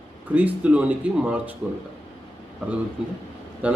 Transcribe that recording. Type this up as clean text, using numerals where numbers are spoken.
క్రీస్తులోనికి మార్చుకొనుట. అర్థమవుతుందా? తన